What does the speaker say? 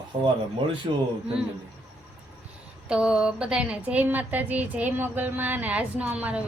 સવારે મળશું ફેમિલી. તો બધાને જય માતાજી, જય મોગલમાં. અને આજનો અમારો